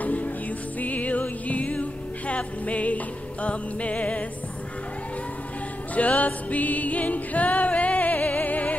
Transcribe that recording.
You feel you have made a mess. Just be encouraged.